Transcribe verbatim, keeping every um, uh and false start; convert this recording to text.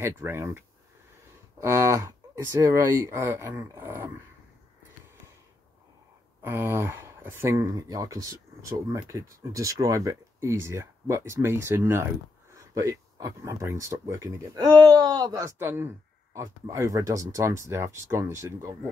Head round. Uh, is there a uh, an, um, uh, a thing I can sort of make it describe it easier? Well, it's me, so no. But it, I, my brain stopped working again. Oh, that's done. I've over a dozen times today. I've just gone this and gone, what?